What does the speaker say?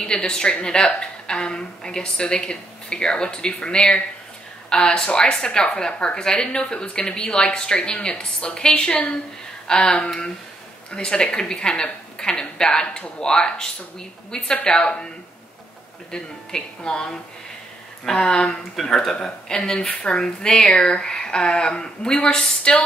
Needed to straighten it up, I guess, so they could figure out what to do from there. So I stepped out for that part because I didn't know if it was going to be like straightening a dislocation. They said it could be kind of bad to watch, so we stepped out and it didn't take long. No, it didn't hurt that bad. And then from there, we were still